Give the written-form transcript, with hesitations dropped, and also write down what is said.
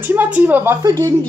Ultimative Waffe gegen die